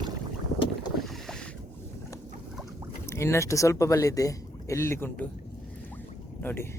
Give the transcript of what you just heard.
ಇನ್ನಷ್ಟು ಸ್ವಲ್ಪ ಬಲೆ ಇದೆ, ಎಲ್ಲಿಗುಂಟು ನೋಡಿ.